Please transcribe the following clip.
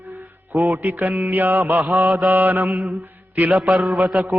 కోటి కన్యా మహాదానం తిలపర్వత.